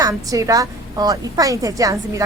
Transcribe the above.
암치라 입판이 되지 않습니다.